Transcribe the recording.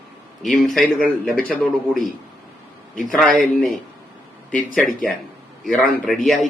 ഈ മിസൈലുകൾ ലഭിച്ചതോടുകൂടി ഇസ്രായേലിനെ തിരിച്ചടിക്കാൻ ഇറാൻ റെഡിയായി.